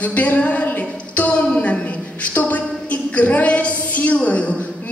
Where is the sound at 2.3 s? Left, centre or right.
Left.